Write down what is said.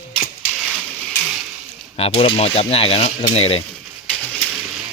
หาผู้รับเหมาจับง่ายกันเนาะทำไงกันเลย